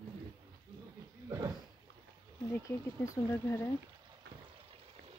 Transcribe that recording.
देखिए कितने सुंदर घर है।